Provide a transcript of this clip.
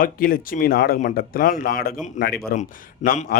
பாக்கியலட்சுமி நாடக மன்றத்தினால் நாடகம் நடைபெறும். நம்.